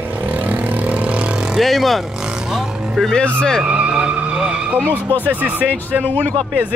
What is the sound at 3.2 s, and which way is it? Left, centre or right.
Speech, left.